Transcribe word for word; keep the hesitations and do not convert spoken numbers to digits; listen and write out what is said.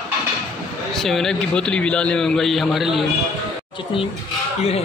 Seven up की बोतल भी लाल ने मंगवाई है हमारे लिए। चटनी ये है।